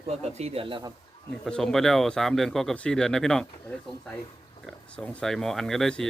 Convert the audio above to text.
กว่าเกือบ4 เดือนแล้วครับ นี่ผสมไปแล้ว3 เดือนก็กับ4 เดือนนะพี่น้อง ก็เลยสงสัย ก็สงสัยหมออันก็เลยสิ